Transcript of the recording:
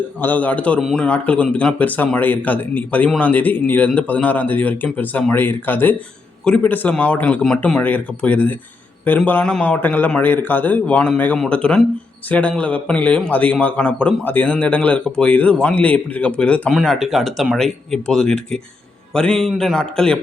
அதாவது அடுத்த ஒரு 3 நாட்களுக்கு வந்து பார்த்திங்கன்னா பெருசாக மழை இருக்காது. இன்றைக்கி 13ஆம் தேதி, இன்னிலேருந்து 16ஆம் தேதி வரைக்கும் பெருசாக மழை இருக்காது. குறிப்பிட்ட சில மாவட்டங்களுக்கு மட்டும் மழை இருக்க போகிறது. பெரும்பாலான மாவட்டங்களில் மழை இருக்காது. வானம் மேகமூட்டத்துடன் சில இடங்களில் வெப்பநிலையும் அதிகமாக காணப்படும். அது எந்தெந்த இடங்களில் இருக்க போகிறது, வானிலை எப்படி இருக்க போகிறது, தமிழ்நாட்டுக்கு அடுத்த மழை எப்போது இருக்குது, வருகின்ற நாட்கள்.